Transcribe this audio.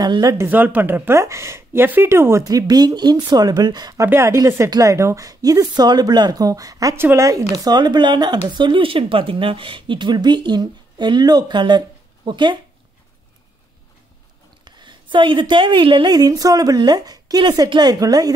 நல்லா டிசால்வ் பண்ணுறப்ப Fe2O3 being insoluble அப்படியே அடியில் செட்டில் ஆகிடும். இது சாலுபிளாக இருக்கும். ஆக்சுவலாக இந்த சாலுபிளான அந்த சொல்யூஷன் பார்த்தீங்கன்னா it will be in yellow colour. Okay, so இது தேவையில்லைல்ல, இது இன்சாலுபிள் இல்லை, கீழே செட்டில் ஆயிருக்கும்ல.